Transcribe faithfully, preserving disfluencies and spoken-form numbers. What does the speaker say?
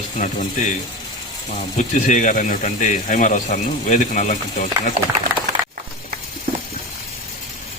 చేస్తున్నటువంటి మా బుచ్చి సీఐ గారు అయినటువంటి హైమారావు సార్ను వేదికను అలంకరించవలసిందిగా కోరుతున్నాను.